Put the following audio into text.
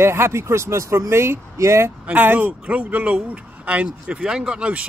Yeah, happy Christmas from me, yeah. And Claude the Lord, and if you ain't got no